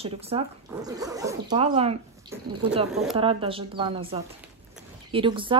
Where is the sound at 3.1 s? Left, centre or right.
Centre.